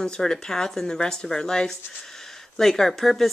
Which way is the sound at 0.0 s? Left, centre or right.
Centre.